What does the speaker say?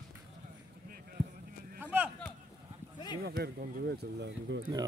غير كوندويت ولا نقول.